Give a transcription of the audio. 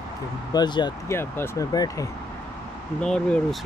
बस जाती है, आप बस में बैठें, नॉर्वे और।